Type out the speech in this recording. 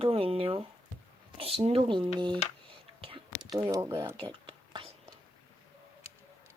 진동이 있네요. 진동이 있네. 이렇게 또 여기.